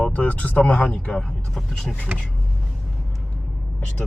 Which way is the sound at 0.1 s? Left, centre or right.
Left.